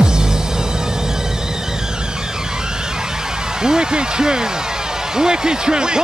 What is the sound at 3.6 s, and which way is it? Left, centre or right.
Speech, right.